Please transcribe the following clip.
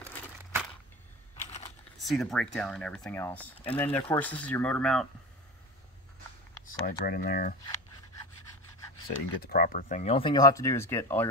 See the breakdown and everything else. And then, of course, this is your motor mount. Slides right in there so you can get the proper thing. The only thing you'll have to do is get all your